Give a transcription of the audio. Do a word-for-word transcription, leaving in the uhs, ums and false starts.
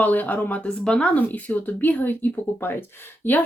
Аромати з бананом, і всі ото бігають і покупають. Я